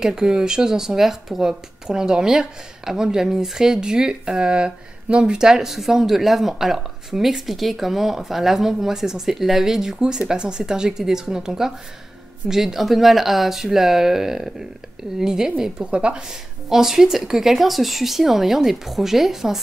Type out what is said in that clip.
Quelque chose dans son verre pour l'endormir avant de lui administrer du Nembutal sous forme de lavement. Alors, faut m'expliquer comment... Enfin, lavement pour moi c'est censé laver du coup, c'est pas censé t'injecter des trucs dans ton corps. Donc j'ai un peu de mal à suivre l'idée, mais pourquoi pas. Ensuite, que quelqu'un se suicide en ayant des projets, enfin.